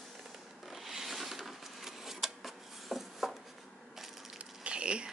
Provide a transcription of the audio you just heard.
Okay.